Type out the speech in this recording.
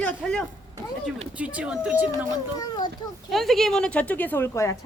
달려 달려. 뒷집은 또 집 놈은 또. 현숙이 이모는 저쪽에서 올 거야.